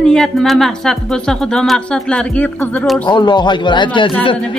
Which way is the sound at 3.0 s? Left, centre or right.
Centre.